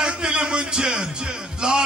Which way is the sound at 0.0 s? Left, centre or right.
Centre.